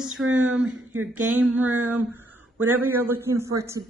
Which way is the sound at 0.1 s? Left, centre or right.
Right.